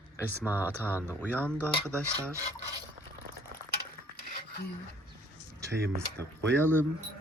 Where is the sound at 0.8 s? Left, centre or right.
Centre.